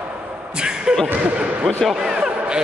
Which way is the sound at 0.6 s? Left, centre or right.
Centre.